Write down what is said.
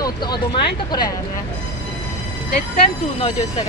Ott adományt, akkor erre. De nem túl nagy összeg.